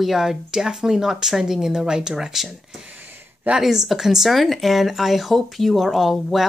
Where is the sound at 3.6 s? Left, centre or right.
Centre.